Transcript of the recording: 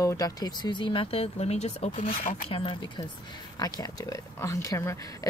Duct Tape Susie method. Let me just open this off camera because I can't do it on camera.